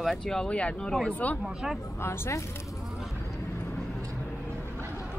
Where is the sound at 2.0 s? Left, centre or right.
Left.